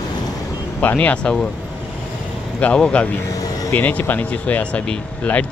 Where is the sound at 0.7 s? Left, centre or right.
Left.